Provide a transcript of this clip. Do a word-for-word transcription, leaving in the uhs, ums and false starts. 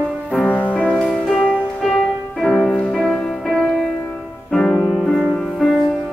(no speech)